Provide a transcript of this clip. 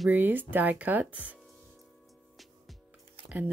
Breeze die cuts. And